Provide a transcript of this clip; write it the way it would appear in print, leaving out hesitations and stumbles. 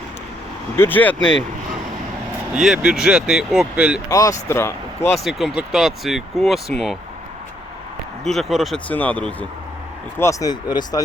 Є бюджетний Opel Astra в класній комплектації Cosmo. Дуже хороша ціна, друзі. І класний рестайлінг.